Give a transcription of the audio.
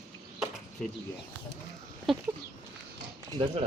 சரியா? இந்த.